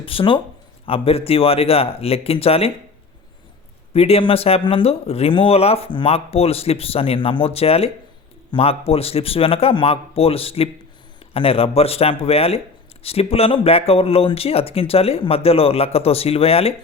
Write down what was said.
స్లిప్స్ను అభ్యర్థి వారీగా లెక్కించాలి. పీడిఎంఎస్ యాప్ నందు removal of mock poll slips అని నమోదు చేయాలి. Mock poll slips వెనుక mock poll slip అనే రబ్బర్ స్టాంప్ వేయాలి. స్లిప్పులను బ్లాక్ కవర్లో ఉంచి అతికించాలి. మధ్యలో లక్కతో సీల్ వేయాలి.